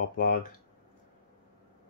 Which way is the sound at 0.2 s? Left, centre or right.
Left.